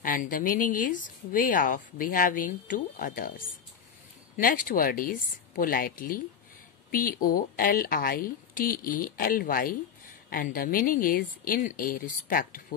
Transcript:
And the meaning is way of behaving to others. Next word is politely. Politely, and the meaning is in a respectful.